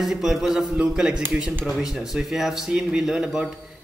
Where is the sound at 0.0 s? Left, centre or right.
Centre.